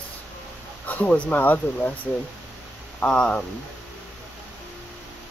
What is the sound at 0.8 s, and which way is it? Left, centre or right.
Speech, centre.